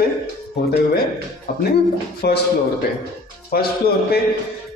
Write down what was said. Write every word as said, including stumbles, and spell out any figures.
होते हुए अपने फर्स्ट फ्लोर पे। फर्स्ट फ्लोर पे।